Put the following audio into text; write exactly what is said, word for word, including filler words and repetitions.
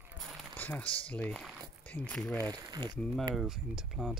Pastely pinky red with mauve interplanted.